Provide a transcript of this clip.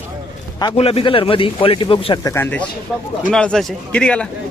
हा गुलाबी कलर मध्ये क्वालिटी बघू शकता कांद्याची. उन्हाळ्याचाच आहे. किती गेला?